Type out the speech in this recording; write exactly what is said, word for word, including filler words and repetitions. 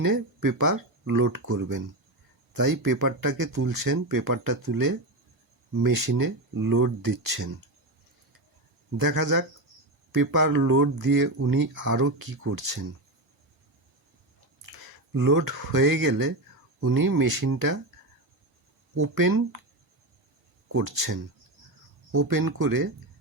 Paper load করবেন, তাই পেপারটাকে তুলছেন, পেপারটা তুলে মেশিনে লোড দিচ্ছেন। দেখা যাক পেপার লোড দিয়ে উনি আরও কি করছেন। লোড হয়ে গেলে উনি মেশিনটা ওপেন করছেন। ওপেন করে।